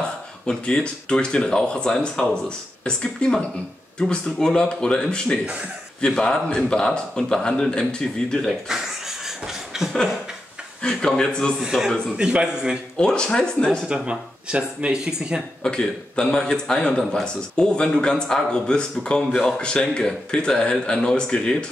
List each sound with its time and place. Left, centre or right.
0.5 s a man's voice: centre
8.5 s beatboxing: centre
10.8 s a man's voice: centre
11.6 s a man's voice: centre
12.9 s a man's voice: centre
13.8 s speech: right
15.6 s a man's voice: centre